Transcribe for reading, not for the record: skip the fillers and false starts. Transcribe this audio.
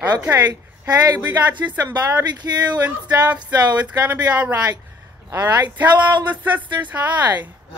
Okay. Hey, we got you some barbecue and stuff, so it's going to be all right. All right. Tell all the sisters hi.